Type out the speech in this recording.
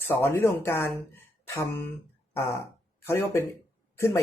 สอนในเรื่องของการทำ เขาเรียกว่าเป็นขึ้นมา